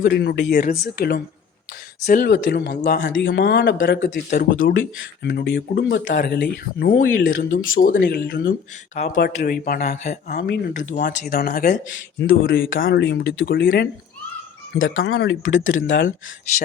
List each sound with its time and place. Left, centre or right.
0.0 s speech: left
2.3 s speech: left
6.1 s speech: left
9.0 s speech: left
14.8 s speech: left